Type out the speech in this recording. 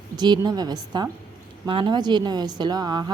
జీర్ణ వ్యవస్థ. మానవ జీర్ణ వ్యవస్థలో ఆహార.